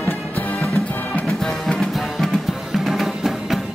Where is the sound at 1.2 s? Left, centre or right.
Centre.